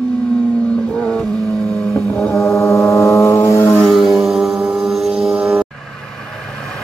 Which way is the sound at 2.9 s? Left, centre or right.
Left.